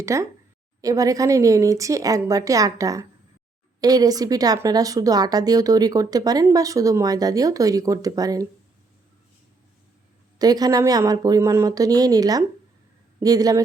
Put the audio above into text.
এটা এবার এখানে নিয়ে নিচ্ছি এক বাটি আটা। এই রেসিপিটা আপনারা শুধু আটা দিয়েও তৈরি করতে পারেন বা শুধু ময়দা দিয়েও তৈরি করতে পারেন। তো এখানে আমি আমার পরিমাণ মতো নিয়ে নিলাম। দিয়ে দিলাম।